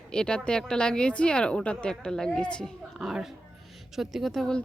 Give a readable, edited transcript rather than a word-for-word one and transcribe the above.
এটাতে একটা লাগিয়েছি আর ওটাতে একটা লাগিয়েছি। আর সত্যি কথা বলতে।